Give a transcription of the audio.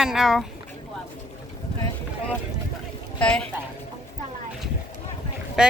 เอา ไป ไป